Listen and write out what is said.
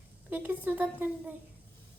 베이킹소다 때문에.